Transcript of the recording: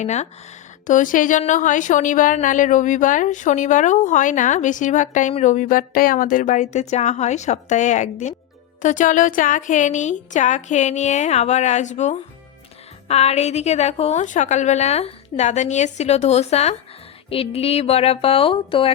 না। তো সেই জন্য হয় শনিবার, নালে রবিবার। শনিবারও হয় না, বেশিরভাগ টাইম রবিবারটাই আমাদের বাড়িতে চা হয় সপ্তাহে একদিন। তো চলো চা খেয়ে নিই, চা খেয়ে নিয়ে আবার আসবো। আর এইদিকে দেখো সকালবেলা দাদা নিয়ে এসেছিলো ধোসা, ইডলি, বড়াপাও। তো।